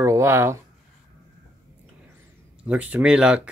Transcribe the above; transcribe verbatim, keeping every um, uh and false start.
A while. Looks to me like